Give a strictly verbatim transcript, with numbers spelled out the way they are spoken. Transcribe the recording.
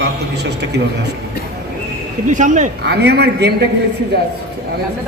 আত্মবিশ্বাসটা কীভাবে আসলো? সামনে। আমি আমার গেমটা খেলেছি জাস্ট। আমি।